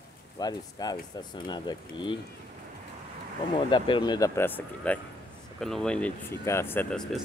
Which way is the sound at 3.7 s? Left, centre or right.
Centre.